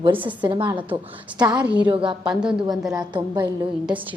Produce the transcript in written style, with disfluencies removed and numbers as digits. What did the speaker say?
వరుస సినిమాలతో స్టార్ హీరోగా 1990లో ఇండస్ట్రీ.